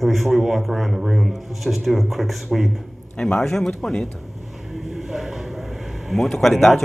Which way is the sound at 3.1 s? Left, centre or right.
Centre.